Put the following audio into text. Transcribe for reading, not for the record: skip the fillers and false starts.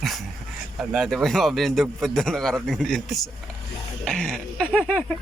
Ano natin po yung mabili ng dog food doon nakarating dito sa...